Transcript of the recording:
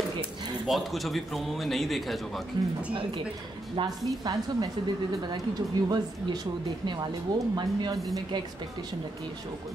वो बहुत कुछ अभी प्रोमो में नहीं देखा है जो बाकी। Okay, lastly fans को मैसेज देते थे बता कि जो व्यूवर्स ये शो देखने वाले वो मन में और दिल में क्या एक्सपेक्टेशन रखे ये शो को।